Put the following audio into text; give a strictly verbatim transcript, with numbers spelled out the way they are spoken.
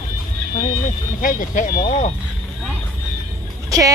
ไม่ไม่ไม่ใช่จะแชะบ่ แช